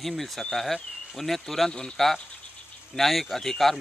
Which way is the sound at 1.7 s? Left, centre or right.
Centre.